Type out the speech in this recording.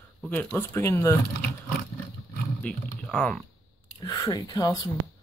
Let's bring in the three cars from.